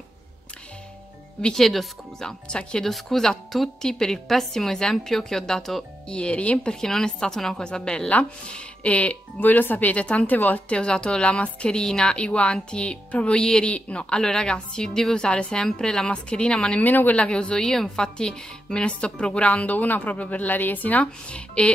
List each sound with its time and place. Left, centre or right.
1.6 s a woman's voice: centre
6.0 s a woman's voice: left
6.7 s a woman's voice: centre
9.4 s speech: left
10.7 s a woman's voice: centre
16.8 s speech: left
17.2 s a woman's voice: centre
17.6 s a woman's voice: centre; by 21.0 s left
21.0 s a woman's voice: left